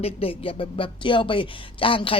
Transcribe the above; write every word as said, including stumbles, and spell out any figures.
เด็กๆอย่าแบบแบบเที่ยวไปจ้างใคร